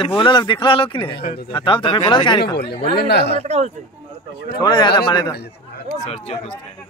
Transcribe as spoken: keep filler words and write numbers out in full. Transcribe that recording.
बोला लोग देखला लोग कि नहीं? हाँ, तब तो फिर बोला क्या नहीं? बोलने बोलने ना। थोड़ा ज्यादा माने तो।